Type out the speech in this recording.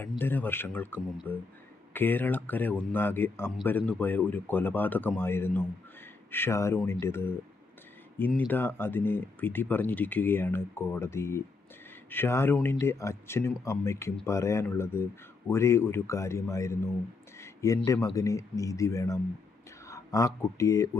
2.5 വർഷങ്ങൾക്ക് മുമ്പ് കേരളക്കര ഒന്നാകെ അമ്പരന്നുപോയ ഒരു കൊലപാതകമായിരുന്നു ഷാരോണിന്റേത്. ഇന്നിതാ അതിന് വിധി പറഞ്ഞിരിക്കുകയാണ് കോടതി. ഷാരോണിന്റെ അച്ഛനും അമ്മയ്ക്കും പറയാനുള്ളത് ഒരേ ഒരു കാര്യമായിരുന്നു: എന്റെ മകന് നീതി വേണം. ആ കുട്ടിയെ.